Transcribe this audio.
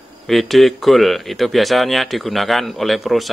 WD Gold itu biasanya digunakan oleh perusahaan.